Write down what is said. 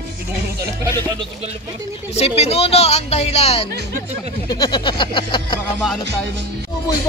Pinuno talaga. Ano. Si Pinuno ang dahilan. Baka maano tayo ng...